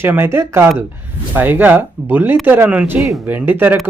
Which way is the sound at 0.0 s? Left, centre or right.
Right.